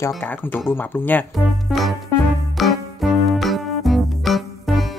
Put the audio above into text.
Cho cả con chuột đuôi mập luôn nha.